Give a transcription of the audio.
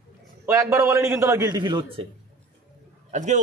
ও একবারও বলেনি কিন্তু আমার গিলটি ফিল হচ্ছে। আজকে।